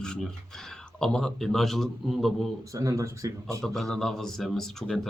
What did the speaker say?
Düşünüyorum. Ama Nigel'ın da bu Senden daha çok seviyorum. Hatta benden daha fazla sevmesi çok enteresan.